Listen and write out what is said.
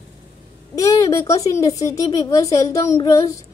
There, because in the city people seldom grow.